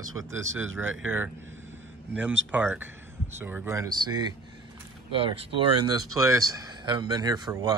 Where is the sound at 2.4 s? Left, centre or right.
Centre.